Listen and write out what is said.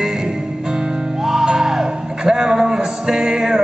Climbing on the stairs.